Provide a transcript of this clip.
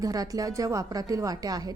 घरातल्या ज्या वापरातील वाट्या आहेत.